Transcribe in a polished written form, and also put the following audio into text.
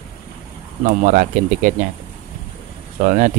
nomor agen tiketnya. Soalnya di